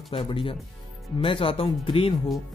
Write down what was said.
है बढ़िया। मैं चाहता हूँ ग्रीन हो।